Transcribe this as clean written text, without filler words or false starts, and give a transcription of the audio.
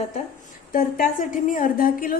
जातात. तर त्यासाठी मी अर्धा किलो.